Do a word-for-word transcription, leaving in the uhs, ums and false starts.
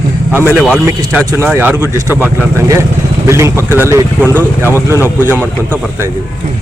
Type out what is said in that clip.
ಆಮೇಲೆ ವಾಲ್ಮೀಕಿ ಸ್ಟ್ಯಾಚುನ ಯಾರಿಗೂ disturb ಆಗ್ಲಾರ್ದಂಗೆ building ಪಕ್ಕದಲ್ಲೇ ಇಟ್ಕೊಂಡು ಯಾವಾಗಲೂ ನಾವು ಪೂಜೆ ಮಾಡ್ಕೊತ ಬರ್ತಾ ಇದ್ದೀವಿ.